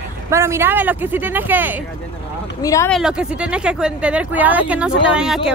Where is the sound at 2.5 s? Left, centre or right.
Centre.